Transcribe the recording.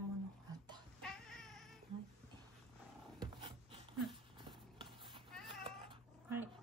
ものあった。はい。うん。はい。